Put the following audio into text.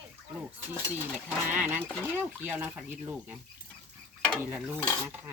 ลูกซีซีเลยค่ะ นางเคี้ยวเคี้ยวนางผลิตลูกนะ ทีละลูกนะค